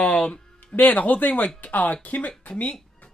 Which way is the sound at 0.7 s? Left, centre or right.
Left.